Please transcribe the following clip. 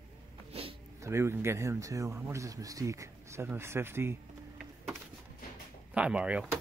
So maybe we can get him too. What is this Mystique? 750. Hi, Mario.